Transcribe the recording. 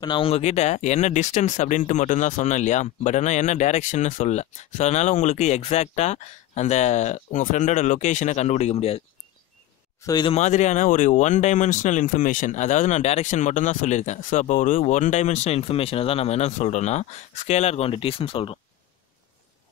இப்போ நான் உங்ககிட்ட என்ன டிஸ்டன்ஸ் அப்படின்ட்டு மட்டும்தான் சொன்னேன் இல்லையா? பட் ஆனால் என்ன டைரெக்ஷன்னு சொல்லல. ஸோ அதனால் உங்களுக்கு எக்ஸாக்டாக அந்த உங்கள் ஃப்ரெண்டோட லொக்கேஷனை கண்டுபிடிக்க முடியாது. ஸோ இது மாதிரியான ஒரு one dimensional information, அதாவது நான் டைரெக்ஷன் மட்டும்தான் சொல்லியிருக்கேன். ஸோ அப்போ ஒரு ஒன் டைமென்ஷனல் இன்ஃபர்மேஷனை தான் நம்ம என்ன சொல்கிறோன்னா ஸ்கேலார் குவான்டிட்டிஸ்ன்னு சொல்கிறோம்.